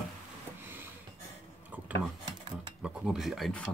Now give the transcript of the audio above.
Guckt mal. Mal gucken, ob ich sie einfange.